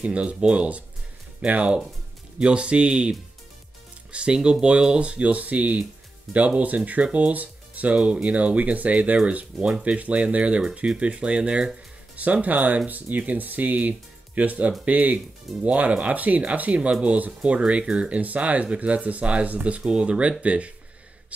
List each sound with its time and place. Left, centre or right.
0.0 s speech: right
12.2 s speech: right
19.8 s speech: right